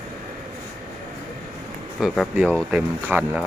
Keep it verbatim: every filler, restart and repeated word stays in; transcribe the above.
เปิดแป๊บเดียวเต็มคันแล้ว